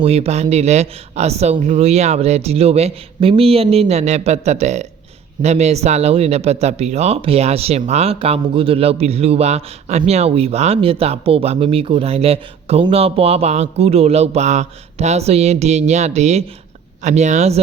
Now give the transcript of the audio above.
ငွေပန်းတွေလည်းအစုံလှူလို့ရပါတယ်။ဒီလိုပဲမိမိရဲ့နေ့နံနဲ့ပတ်သက်တဲ့နာမည်စာလုံးတွေနဲ့ပတ်သက်ပြီးတော့ဘုရားရှင်မှာကာမဂုသိုလ်လုပ်ပြီးလှူပါအမျှဝေပါမေတ္တာပို့ပါမိမိကိုယ်တိုင်လည်းဂုဏ်တော်ပွားပါကုသိုလ်လုပ်ပါ။ဒါဆိုရင်ဒီညတည်းအများဆုံး။